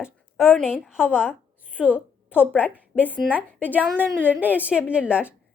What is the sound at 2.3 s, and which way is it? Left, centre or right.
Speech, left.